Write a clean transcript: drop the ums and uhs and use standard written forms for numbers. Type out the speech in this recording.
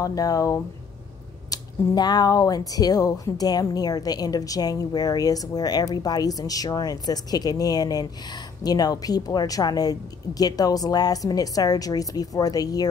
Know now until damn near the end of January is where everybody's insurance is kicking in, and you know, people are trying to get those last minute surgeries before the year.